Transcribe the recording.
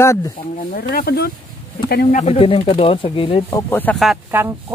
Tanglad. Meron ako doon. May tanim na ako doon. May Tinanim ka doon sa gilid? Opo, sa kangkong.